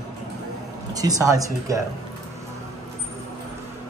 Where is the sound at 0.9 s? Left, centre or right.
Centre.